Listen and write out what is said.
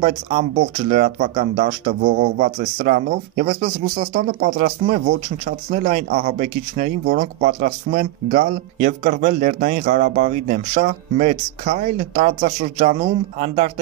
բայց ամբողջ լրատվական դաշտը ողողված է սրանով, եւ այսպես Ռուսաստանը պատրաստվում է ոչնչացնել այն ահաբեկիչներին, որոնք պատրաստվում են գալ եւ կռվել Լեռնային Ղարաբաղի դեմ։ Սա մեծ քայլ տարածաշրջանում։